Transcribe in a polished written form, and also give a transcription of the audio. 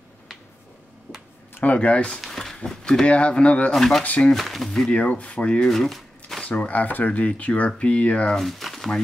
Hello guys, today I have another unboxing video for you. So after the QRP, my